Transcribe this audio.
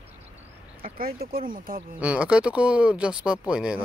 赤いところも多分。うん、赤いところジャスパーっぽいね。